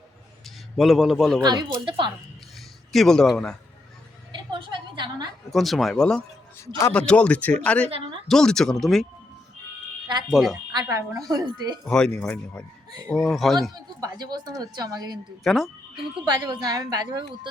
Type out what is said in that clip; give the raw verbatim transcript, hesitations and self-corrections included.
বলো বলো বলো বলো। আমি বলতে পারবো। কি বলতে পারবো না? এটা কোন সময় তুমি জানো না? কোন সময় বলো? আবার জল দিচ্ছে। আরে কোন সময় জানো না? জল দিচ্ছ কেন তুমি? বলো। রাত্রিবেলা। আর পারবো না বলতে। হয়নি হয়নি হয়নি, ও হয়নি। তুমি খুব বাজে প্রশ্ন হচ্ছে আমাকে কিন্তু। কেন? তুমি খুব বাজে প্রশ্ন, আর আমি বাজেভাবে উত্তর।